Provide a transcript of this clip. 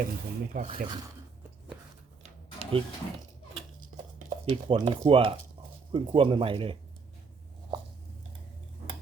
มผมไม่ชอบเค็ม พริกป่นนี่คั่วเพิ่งคั่วใหม่ๆเลย